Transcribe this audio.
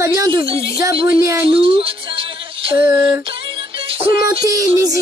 Bien de vous abonner à nous. Commentez, n'hésitez.